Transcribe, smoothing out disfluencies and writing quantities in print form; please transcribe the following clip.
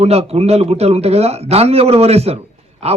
కుండలు గుట్టలు ఉంటాయి కదా, దాని మీద కూడా వరేస్తారు. ఆ.